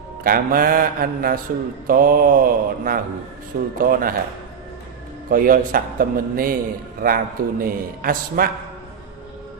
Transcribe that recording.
Kama anna sultanaha kaya sak temene ratune Asma.